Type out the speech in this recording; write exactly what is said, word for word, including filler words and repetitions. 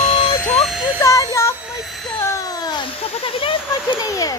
Çok güzel yapmışsın. Kapatabiliriz makineyi.